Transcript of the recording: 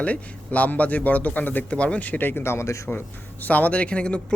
লম্বা যে বড় দোকানটা দেখতে পারবেন সেটাই কিন্তু আমাদের শোরুম। সো আমাদের এখানে কিন্তু